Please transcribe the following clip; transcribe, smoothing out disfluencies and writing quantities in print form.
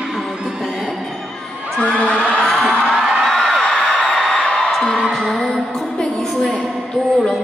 I'll be back. 저희가 다음 컴백 이후에 또.